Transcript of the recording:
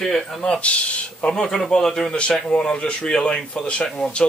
Okay, and that's, I'm not going to bother doing the second one, I'll just realign for the second one. So